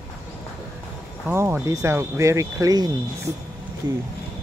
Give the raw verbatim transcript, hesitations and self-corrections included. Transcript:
Oh, these are very clean. Good.